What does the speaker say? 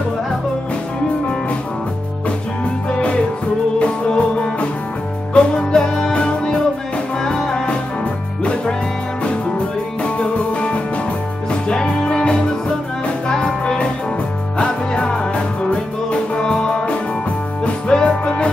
What happened to Tuesday, it's so slow. Going down the old main line with a transistor radio. Standing in the sunlight laughing, out behind the rainbow bar. Slipping.